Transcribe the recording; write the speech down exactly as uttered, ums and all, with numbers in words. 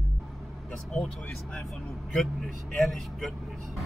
Das Auto ist einfach nur göttlich, ehrlich göttlich.